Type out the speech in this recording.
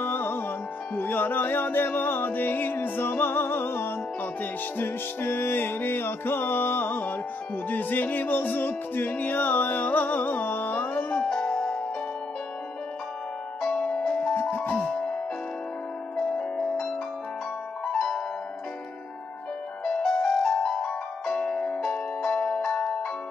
Bu yaraya deva değil zaman. Ateş düştü yeri yakar. Bu düzeni bozuk dünya yalan.